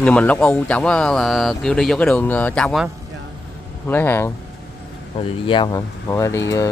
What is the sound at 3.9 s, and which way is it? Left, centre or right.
Speech, centre.